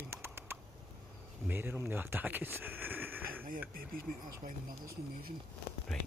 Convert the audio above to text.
Many of them, they attack us. It might have babies, mate, that's why the mother's not moving. Right.